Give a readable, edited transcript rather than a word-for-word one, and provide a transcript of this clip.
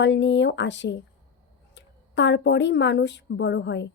নিয়েও আসে। তারপরেই মানুষ বড় হয়।